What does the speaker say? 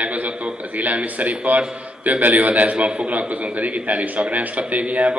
Ágazatok, az élelmiszeripar. Több előadásban foglalkozunk a digitális agrárstratégiával.